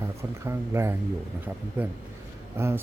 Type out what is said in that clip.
ค่อนข้างแรงอยู่นะครับเพื่อนๆ